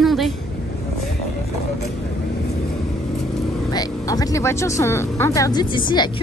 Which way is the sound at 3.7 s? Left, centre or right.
Centre.